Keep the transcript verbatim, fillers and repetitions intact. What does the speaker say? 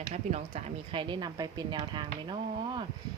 นะคะ พี่น้องจ๋ามีใครได้นำไปเป็นแนวทางไหมเนาะ